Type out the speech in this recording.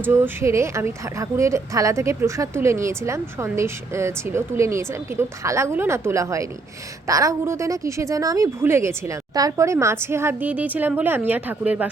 পুজো সেরে আমি ঠাকুরের থালা থেকে প্রসাদ তুলে নিয়েছিলাম, সন্দেশ ছিল তুলে নিয়েছিলাম, কিন্তু থালাগুলো না তোলা হয়নি। তাড়াহুড়োতে না কিসে যেন আমি ভুলে গেছিলাম। তারপরে মাছে হাত দিয়ে দিয়েছিলাম বলে আমি আর ঠাকুরের।